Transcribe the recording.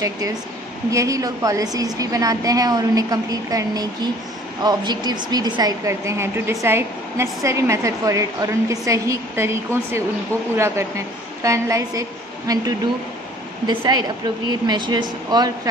Objectives. यही लोग policies भी बनाते हैं और उन्हें कंप्लीट करने की ऑब्जेक्टिव्स भी डिसाइड करते हैं। To decide necessary method for it, और उनके सही तरीक़ों से उनको पूरा करते हैं। Finalize it and to do decide appropriate measures और।